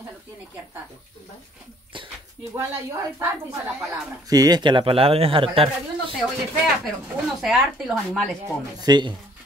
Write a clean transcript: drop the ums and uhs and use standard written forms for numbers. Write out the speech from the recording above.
Se lo tiene que hartar. Igual a yo hartar, dice la palabra. Sí, es que la palabra es hartar. La palabra de uno se oye fea, pero uno se harta y los animales comen. Sí.